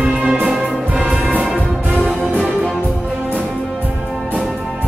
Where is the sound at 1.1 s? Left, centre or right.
Right.